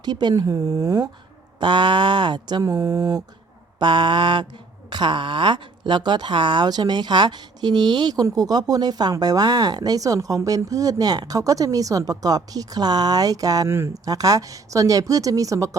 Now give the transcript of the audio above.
ที่เป็นหู ตา จมูก ปาก ขา แล้วก็เท้าใช่ไหมคะ ทีนี้คุณครูก็พูดให้ฟังไปว่า ในส่วนของเป็นพืชเนี่ยเขาก็จะมีส่วนประกอบที่คล้ายกันนะคะ ส่วนใหญ่พืชจะมีส่วนประกอบ